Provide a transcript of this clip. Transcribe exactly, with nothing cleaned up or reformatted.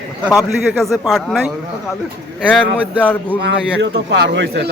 পাবলিকের কাছে পাট নাই, এর মধ্যে আর ভুল নাই। তো পার হয়েছে।